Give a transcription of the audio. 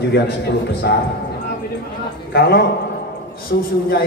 Penjurian 10 besar. Kalau susunya.